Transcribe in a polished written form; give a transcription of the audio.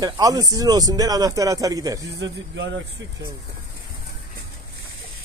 Alın sizin olsun der, anahtar atar gider. Bizde bir alakası yok ki abi.